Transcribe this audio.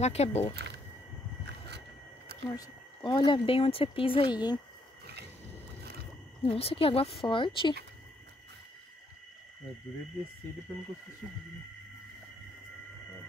Lá que é boa. Nossa, olha bem onde você pisa aí, hein? Nossa, que água forte. É duro é descer e depois não conseguir subir, né?